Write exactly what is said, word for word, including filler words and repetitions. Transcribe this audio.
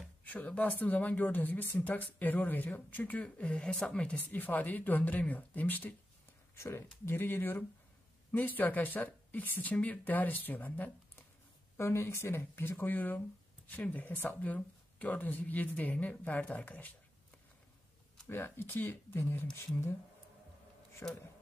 Şöyle bastığım zaman gördüğünüz gibi syntax error veriyor. Çünkü e, hesap makinesi ifadeyi döndüremiyor demiştik. Şöyle geri geliyorum. Ne istiyor arkadaşlar? X için bir değer istiyor benden. Örneğin x yerine bir koyuyorum. Şimdi hesaplıyorum. Gördüğünüz gibi yedi değerini verdi arkadaşlar. Veya ikiyi deneyelim şimdi. Şöyle.